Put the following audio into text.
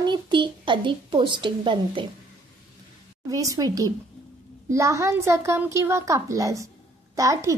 आणि ती अधिक पौष्टिक बनते. 20वी टीप, लहान जखम किंवा कापल्यास त्या ठिकाणी.